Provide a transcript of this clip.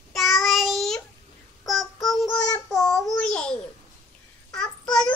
തവളയും കൊക്കും കൂടെ പോവുകയും. അപ്പോൾ.